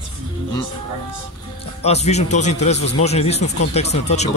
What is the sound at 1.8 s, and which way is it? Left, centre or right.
A man's voice, centre.